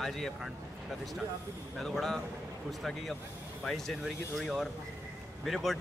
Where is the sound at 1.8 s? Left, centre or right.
Centre.